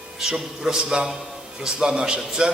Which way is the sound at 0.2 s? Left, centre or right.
Centre.